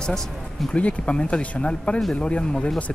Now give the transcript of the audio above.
Incluye equipamiento adicional para el DeLorean Modelo.